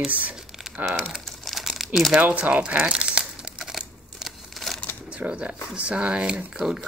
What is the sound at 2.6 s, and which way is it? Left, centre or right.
Crumpling, right.